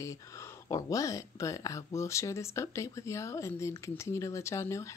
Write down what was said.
Or what, but I will share this update with y'all and then continue to let y'all know.